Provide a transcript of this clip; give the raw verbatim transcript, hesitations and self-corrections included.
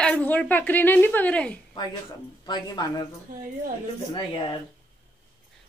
अल्मोड़ पक रहे ना, नहीं पक रहे? पाके पाके माना तो ना यार।